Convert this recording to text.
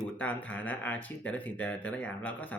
ตามฐานะอาชีพแต่ละสิ่งแต่ละอย่าง เราก็สา